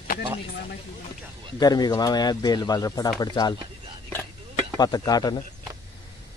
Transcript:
गर्मी का मामा यहाँ बेल बाल फटाफट चाल पतक काटन।